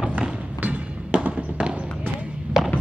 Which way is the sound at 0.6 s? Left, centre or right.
Right.